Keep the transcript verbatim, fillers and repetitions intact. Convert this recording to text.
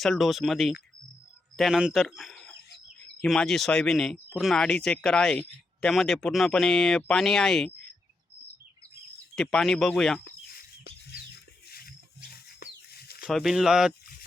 डोसमध्ये. त्यानंतर ही माझी सोयाबीन आहे, पूर्ण अडीच एकर आहे, त्यामध्ये पूर्णपणे पाणी आहे. ते पाणी बघूया. सोयाबीनला.